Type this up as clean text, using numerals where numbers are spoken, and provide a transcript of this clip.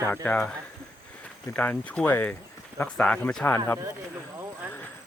จากจะ เป็นการช่วยรักษาธรรมชาตินะครับ